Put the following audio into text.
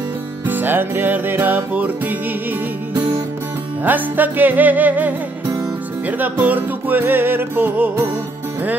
Mi sangre arderá por ti hasta que se pierda por tu cuerpo.